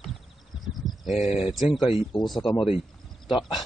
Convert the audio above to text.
前回大阪まで行った。